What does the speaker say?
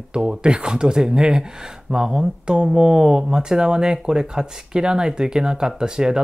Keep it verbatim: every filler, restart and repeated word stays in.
投ということでね、まあ本当もう町田はね、これ勝ち切らないといけなかった試合だ。